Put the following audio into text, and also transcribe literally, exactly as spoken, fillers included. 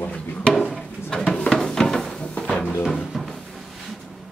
Because it's and uh,